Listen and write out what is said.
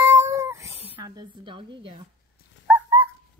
How does the doggy go?